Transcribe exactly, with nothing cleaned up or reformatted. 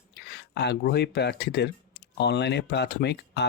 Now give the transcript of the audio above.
আগ্রহী প্রার্থীদের অনলাইনে প্রাথমিক।